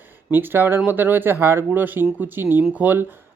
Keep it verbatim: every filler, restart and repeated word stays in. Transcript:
Mixed খাবারের মধ্যে রয়েছে হাড় গুঁড়ো, শিংকুচি, নিমখোল।